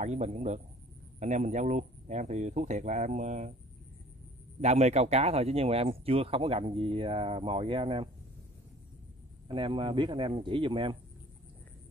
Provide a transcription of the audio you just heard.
Với mình cũng được, anh em mình giao lưu. Em thì thú thiệt là em đam mê câu cá thôi chứ nhưng mà em chưa không có gành gì mồi với anh em. Anh em biết anh em chỉ giùm em.